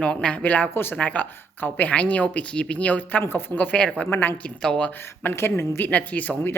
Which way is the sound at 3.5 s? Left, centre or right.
Left.